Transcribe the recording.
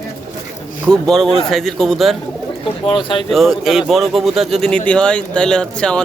খুব বড় বড় সাইজের কবুতর। খুব বড় সাইজের। তো এই বড় কবুতর যদি নিতে হয় তাহলে হচ্ছে আমাদের।